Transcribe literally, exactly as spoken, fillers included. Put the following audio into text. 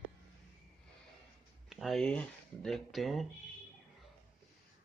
आइए देखते हैं।